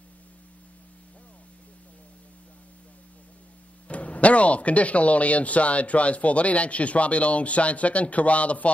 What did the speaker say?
They're off. Conditional on the inside, tries for the lead. Anxious Robbie alongside second. Carrara the far.